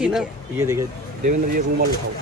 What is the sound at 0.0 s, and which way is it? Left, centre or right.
Speech, centre.